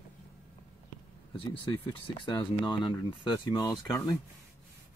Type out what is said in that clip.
As you can see, 56,930 miles currently.